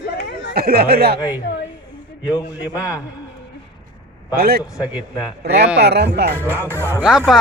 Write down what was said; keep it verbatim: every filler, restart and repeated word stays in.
Okay, okay. Yung lima. Pasok sa gitna. Rampa, rampa. Rampa. Rampa.